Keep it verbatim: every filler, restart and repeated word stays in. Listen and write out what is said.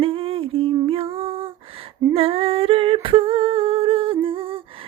내리며 나를 부르는.